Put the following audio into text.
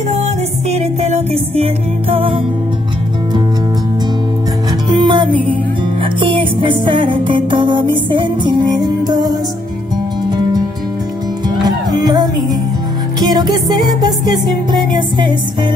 A decirte lo que siento, mami, y expresarte todos mis sentimientos. Mami, quiero que sepas que siempre me haces feliz.